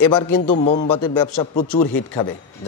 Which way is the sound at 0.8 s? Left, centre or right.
Left.